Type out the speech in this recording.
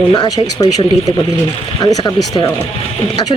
Naa siya expiration date nagpabilin. Ang isa ka blister, oo. Actually,